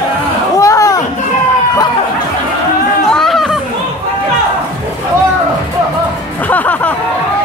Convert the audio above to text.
와!